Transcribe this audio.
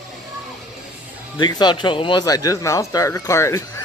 Jigsaw Chocomo's I just now start the cart.